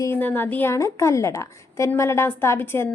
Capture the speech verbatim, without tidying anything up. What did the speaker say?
ചെയ്യുന്ന നദിയാണ് കല്ലട. തെന്മല ഡാം സ്ഥാപിച്ച.